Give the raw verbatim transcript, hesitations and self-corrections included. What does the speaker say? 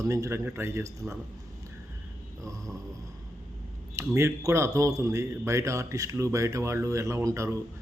అందించడానికి ట్రై చేస్తున్నాను. మీకు కూడా అర్థమవుతుంది బయట ఆర్టిస్టులు, బయట వాళ్ళు ఎలా ఉంటారు.